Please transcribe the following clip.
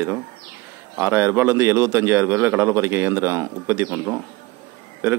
6,000 ரூபாயிலேருந்து 75,000 ரூபாயில் கடலை பறிக்க இயந்திரம் உற்பத்தி பண்ணுறோம்.